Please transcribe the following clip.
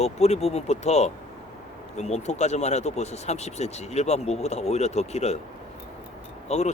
뿌리 부분부터 몸통까지만 해도 벌써 30cm, 일반 무보다 오히려 더 길어요. 그리고